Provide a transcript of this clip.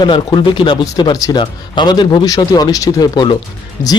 আর খুলবে কিনা বুঝতে পারছি না। আমাদের ভবিষ্যৎই অনিশ্চিত হয়ে পড়ল। জি।